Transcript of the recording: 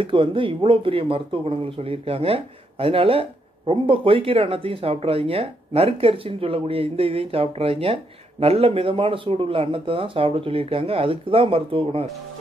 இதுக்கு வந்து இவ்வளோ பெரிய மருத்துவ குணங்கள் சொல்லியிருக்காங்க. அதனால் ரொம்ப கொதிக்கிற அன்னத்தையும் சாப்பிட்றாதீங்க, நறுக்கரிசின்னு சொல்லக்கூடிய இந்த இதையும் சாப்பிட்றாதீங்க. நல்ல மிதமான சூடு உள்ள அன்னத்தை தான் சாப்பிட சொல்லியிருக்காங்க. அதுக்கு தான் மருத்துவ குணம்.